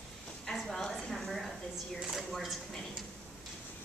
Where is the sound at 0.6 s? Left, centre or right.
Centre.